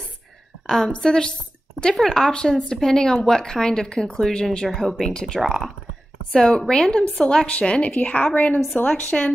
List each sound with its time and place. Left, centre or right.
0.7 s a woman's voice: centre